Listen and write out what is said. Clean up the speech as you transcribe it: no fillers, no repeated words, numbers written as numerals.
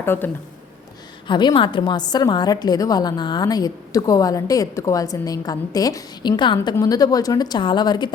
అవుతున్నా. అవి మాత్రము అస్సలు మారట్లేదు. వాళ్ళ నాన్న ఎత్తుకోవాలంటే ఎత్తుకోవాల్సిందే, ఇంక అంతే. ఇంకా అంతకు ముందుతో పోల్చుకుంటే చాలా వరకు.